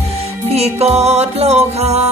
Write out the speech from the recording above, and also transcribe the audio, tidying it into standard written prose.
พี่กอดเล่าข